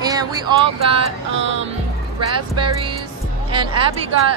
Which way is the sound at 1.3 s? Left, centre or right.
Right.